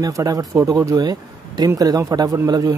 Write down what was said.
मैं फटाफट फोटो को जो है ट्रिम कर लेता हूँ फटाफट, मतलब जो।